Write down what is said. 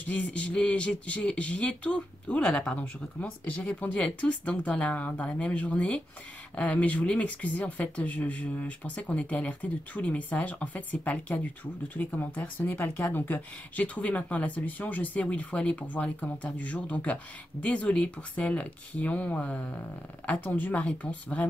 J'y ai tout. Ouh là là, pardon, je recommence. J'ai répondu à tous donc dans la même journée. Mais je voulais m'excuser, en fait, je pensais qu'on était alerté de tous les messages. En fait, c'est pas le cas du tout, de tous les commentaires, ce n'est pas le cas. Donc, j'ai trouvé maintenant la solution. Je sais où il faut aller pour voir les commentaires du jour. Donc, désolée pour celles qui ont attendu ma réponse. Vraiment.